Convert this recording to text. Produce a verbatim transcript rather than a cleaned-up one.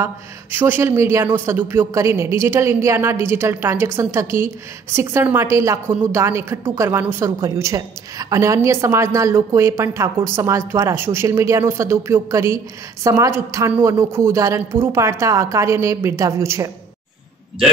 Social મીડિયાનો સદુપયોગ કરીને ડિજિટલ ઇન્ડિયાના ડિજિટલ ટ્રાન્ઝેક્શન થકી શિક્ષણ માટે લાખોનું દાન એકઠું કરવાનું શરૂ કર્યું છે અને અન્ય સમાજના લોકોએ પણ ઠાકોર સમાજ દ્વારા સોશિયલ મીડિયાનો સદુપયોગ કરી સમાજ ઉત્થાનનું અનોખું ઉદાહરણ પૂરું પાડતા આ કાર્યને બિરદાવ્યું છે. જય.